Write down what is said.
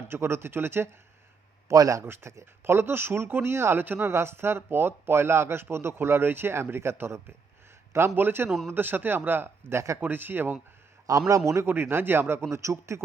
কার্যকর হতে চলেছে 1 আগস্ট থেকে। ফলত শুল্ক নিয়ে আলোচনার রাস্তার পথ 1 আগস্ট পর্যন্ত খোলা রয়েছে আমেরিকার তরফে। ট্রাম্প বলেছেন, অন্যদের সাথে আমরা দেখা করেছি এবং আমরা মনে করি না যে আমরা কোনো চুক্তি।